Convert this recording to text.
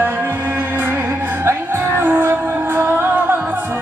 Anh yêu em quá.